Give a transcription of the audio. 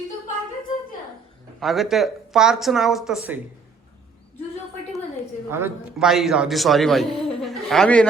अगं, त्या पार्कचं नावच तसं आहे. जुजोपटी म्हणायचे. अरे बाई, जाऊ दे, सॉरी बाई. आम्ही ना.